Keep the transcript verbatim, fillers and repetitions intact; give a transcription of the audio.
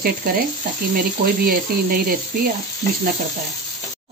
Set करें ताकि मेरी कोई भी ऐसी नई रेसिपी आप मिस ना कर पाए।